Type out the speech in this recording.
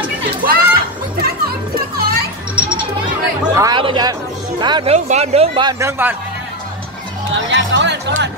À, bây giờ đó, đứng bên, đứng bên, đứng bên. Cố lên, cố lên.